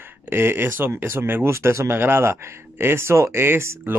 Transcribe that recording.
Eso me gusta, eso me agrada. Eso es lo